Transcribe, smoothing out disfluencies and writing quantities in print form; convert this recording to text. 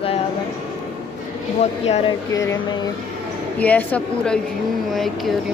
लगाया हुआ है। बहुत प्यारा एक्वेरियम है ये ऐसा पूरा यूं है एक्वेरियम।